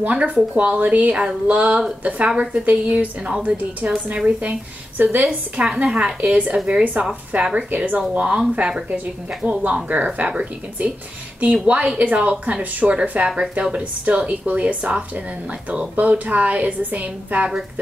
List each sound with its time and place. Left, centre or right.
0.1 s a woman's voice: right
5.6 s a woman's voice: centre
6.8 s a woman's voice: right
7.1 s speech: centre
7.5 s a woman's voice: right
8.5 s a woman's voice: centre